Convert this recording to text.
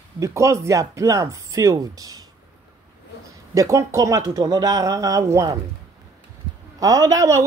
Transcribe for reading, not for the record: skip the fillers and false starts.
Because their plan failed, they come come out with another one. Another one.